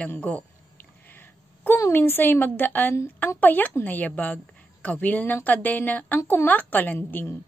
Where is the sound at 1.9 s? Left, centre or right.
Left.